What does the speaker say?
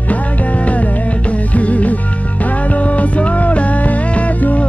流れてくあの空へと。